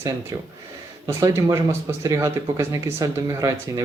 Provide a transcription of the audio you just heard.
Центрів. На слайді можемо спостерігати показники сальдо міграції.